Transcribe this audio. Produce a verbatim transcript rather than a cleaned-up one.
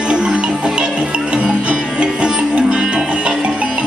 (no speech)